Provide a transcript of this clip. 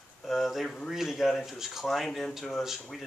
They really got into us, climbed into us, and we did.